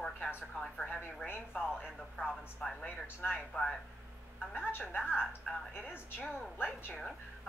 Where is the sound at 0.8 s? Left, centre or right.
Centre.